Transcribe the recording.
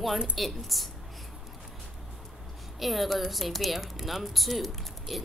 1 int. And I'm going to say var num2 int.